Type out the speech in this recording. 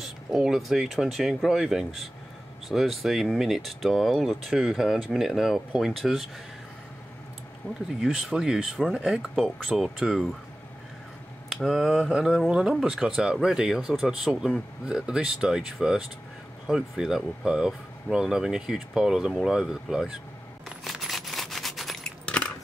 All of the 20 engravings. So there's the minute dial, the two hands, minute and hour pointers. What a useful use for an egg box or two. And then all the numbers cut out ready. I thought I'd sort them at this stage first. Hopefully that will pay off, rather than having a huge pile of them all over the place.